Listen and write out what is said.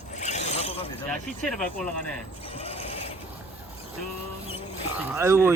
야, 시체를 밟고 올라가네. 아이고.